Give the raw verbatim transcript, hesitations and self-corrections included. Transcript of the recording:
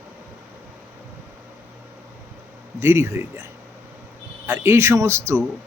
দেরি হয়ে যায়। আর এই সমস্ত।